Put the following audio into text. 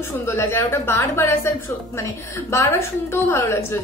সুন্দর লাগছে। আর ওটা বারবার আসলে মানে বারবার শুনতেও ভালো লাগছিল।